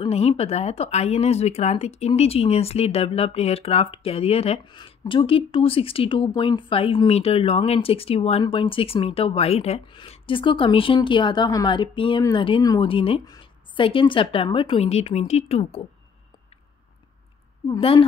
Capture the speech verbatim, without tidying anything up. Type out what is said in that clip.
नहीं पता है तो I N S Vikrant एक indigenously developed aircraft carrier है जो कि two sixty two point five metre long and sixty one point six metre wide है, जिसको कमीशन किया था हमारे पी एम नरेंद्र मोदी ने second September twenty twenty two को। Then.